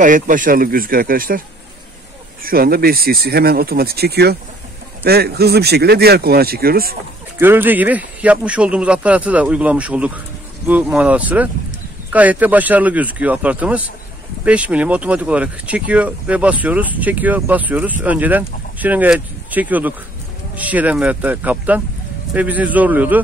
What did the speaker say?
Gayet başarılı gözüküyor arkadaşlar. Şu anda 5 cc hemen otomatik çekiyor. Ve hızlı bir şekilde diğer kovana çekiyoruz. Görüldüğü gibi yapmış olduğumuz aparatı da uygulamış olduk bu manasını. Gayet de başarılı gözüküyor aparatımız. 5 milim otomatik olarak çekiyor ve basıyoruz. Çekiyor, basıyoruz. Önceden şırıngaya çekiyorduk şişeden veyahut da kaptan ve bizi zorluyordu.